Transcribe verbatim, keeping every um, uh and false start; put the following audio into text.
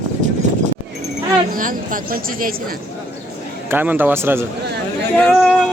मग अजून पाच पंचवीस द्यायचे ना. काय म्हणता वासराचं?